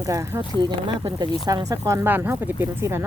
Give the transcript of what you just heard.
ก็เฮาถือหยังมาเพิ่นก็สิสั่งซะก่อน บ้านเฮาก็สิเป็นจั่งซี้ล่ะเนาะ